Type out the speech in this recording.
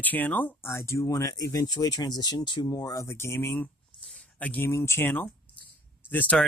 Channel. I do want to eventually transition to more of a gaming channel. This started.